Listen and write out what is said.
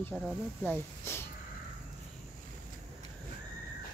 Sa Robert Fly.